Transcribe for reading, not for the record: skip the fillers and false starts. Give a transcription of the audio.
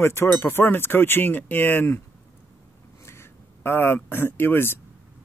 With Torah Performance Coaching in, it was